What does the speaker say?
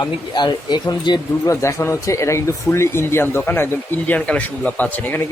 আর এখন যে দুলগুলো দেখানো হচ্ছে এটা কিন্তু ফুললি ইন্ডিয়ান দোকান, একদম ইন্ডিয়ান কালেকশনগুলো পাচ্ছেন এখানে।